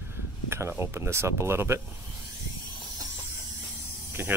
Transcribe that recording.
Kind of open this up a little bit. You can hear